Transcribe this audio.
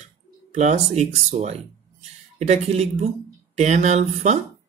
plus x y. এটা কি লিখব? Tan alpha.